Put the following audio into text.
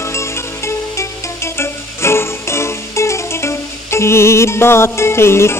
Chi batte.